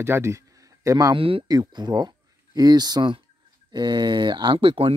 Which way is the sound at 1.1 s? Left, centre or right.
Right.